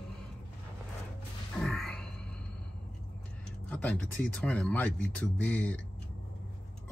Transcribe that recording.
I think the T20 might be too big.